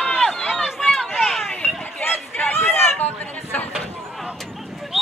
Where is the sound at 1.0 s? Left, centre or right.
Centre.